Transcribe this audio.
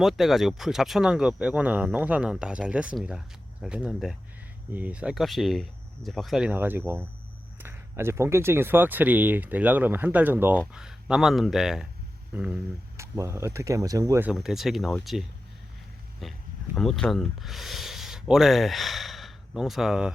못 돼가지고 풀 잡초난 거 빼고는 농사는 다 잘 됐습니다. 잘 됐는데 이 쌀값이 이제 박살이 나가지고 아직 본격적인 수확철이 되려 그러면 한 달 정도 남았는데 뭐 어떻게 뭐 정부에서 뭐 대책이 나올지. 예, 아무튼 올해 농사.